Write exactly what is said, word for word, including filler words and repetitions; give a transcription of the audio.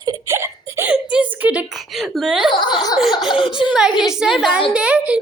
Diz kırıklığı. Şimdi arkadaşlar ben de.